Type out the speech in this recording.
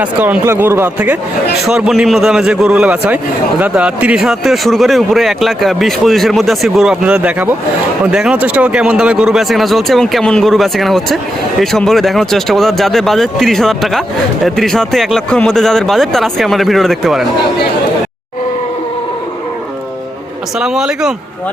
আজকে অরণখোলা গরু বাজার থেকে সর্বনিম্ন দামে যে গরুগুলো বেচা হয়, অর্থাৎ 30,000 থেকে শুরু করে উপরে 1,20,000-25-এর মধ্যে আজকে গরু আপনাদের দেখাবো এবং দেখানোর চেষ্টা করবো কেমন দামে গরু বেচা কেনা চলছে এবং কেমন গরু বেচা কেনা হচ্ছে এই সম্পর্কে দেখানোর চেষ্টা করবো। যাদের বাজেট 30,000 টাকা, 30,000 থেকে 1 লক্ষের মধ্যে যাদের বাজেট, তারা আজকে আমাদের ভিডিওটা দেখতে পারেন। আসসালামু আলাইকুম।